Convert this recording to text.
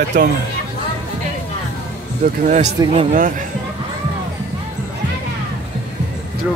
Tom dok ne stignem na.